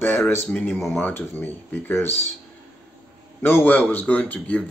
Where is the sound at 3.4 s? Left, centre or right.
Left.